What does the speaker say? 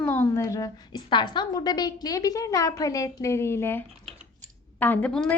Onları. İstersen burada bekleyebilirler paletleriyle. Ben de bunları